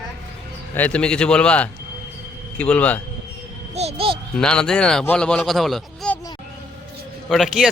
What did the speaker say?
এই তুমি কিছু বলবা? কি বলবা? না না দে না, বলো বলো, কথা বলো। ওটা কি?